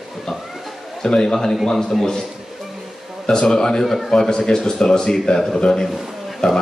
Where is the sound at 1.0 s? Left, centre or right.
Left.